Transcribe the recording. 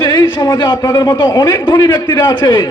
এই সমাজে আপনাদের মতো অনেক ধনী ব্যক্তিরা আছে।